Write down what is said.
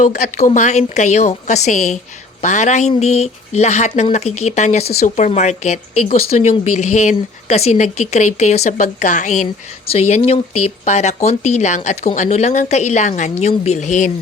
At kumain kayo kasi para hindi lahat ng nakikita niya sa supermarket eh gusto nyong bilhin kasi nagki-crave kayo sa pagkain. So yan yung tip para konti lang at kung ano lang ang kailangan yung bilhin.